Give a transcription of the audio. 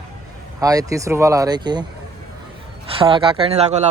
हा आहे 30 रुपयाला हर एक आहे. हा काकांनी दाखवला.